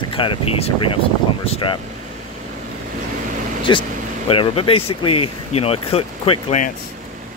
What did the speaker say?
To cut a piece or bring up some plumber's strap. Just whatever. But basically, you know, a quick glance.